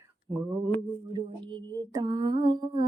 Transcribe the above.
Gour Nitai.